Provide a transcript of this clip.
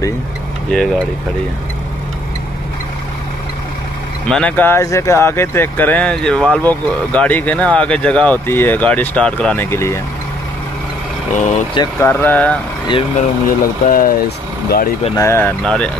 ये गाड़ी खड़ी है। मैंने कहा इसे कि आगे चेक करें, वाल्वो गाड़ी के ना आगे जगह होती है गाड़ी स्टार्ट कराने के लिए, तो चेक कर रहा है। ये भी मुझे लगता है इस गाड़ी पे नया है, नारे।